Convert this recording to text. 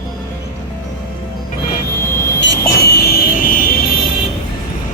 (no speech)